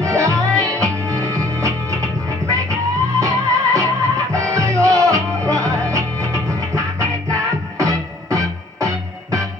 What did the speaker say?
Tight. Make everything all right. I break up.